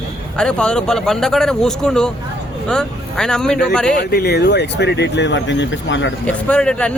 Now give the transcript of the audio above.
అరే 10 రూపాయల బండ కాడ ఆయన పూసుకుండు, ఆయన అమ్మిండు. మరి క్వాలిటీ లేదు, ఎక్స్పైరీ డేట్ లేదు వాటికి అని చెప్పేసి మాట్లాడుతున్నారు. ఎక్స్పైరీ డేట్ అన్ని.